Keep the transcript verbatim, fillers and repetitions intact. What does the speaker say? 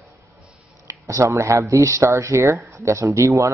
So I'm gonna have these stars here. Got some D one.